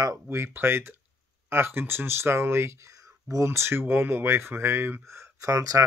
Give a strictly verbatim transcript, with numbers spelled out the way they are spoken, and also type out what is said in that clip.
We played Accrington Stanley one two one away from home. Fantastic.